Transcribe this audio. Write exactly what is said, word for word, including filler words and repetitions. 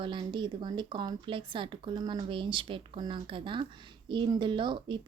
అండి. ఇదిగోండి, కార్న్ఫ్లెక్స్ అటుకులు మనం వేయించి పెట్టుకున్నాం కదా, ఇందులో.